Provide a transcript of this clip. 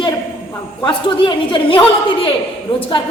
কষ্ট দিয়ে, নিজের মেহনতি দিয়ে রোজগার।